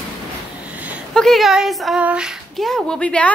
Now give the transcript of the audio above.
Okay guys, yeah, we'll be back.